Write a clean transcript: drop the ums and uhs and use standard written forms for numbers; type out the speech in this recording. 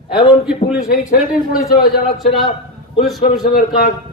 এমনকি পুলিশ এই ছেলেটির পরিচয় জানাচ্ছে না, পুলিশ কমিশনার কার।